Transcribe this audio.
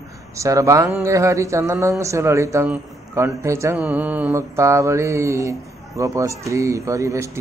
सर्वांगे हरिचन्दनं सुललितं कंठे च मुक्तावली गोपस्त्री परिवेष्टि।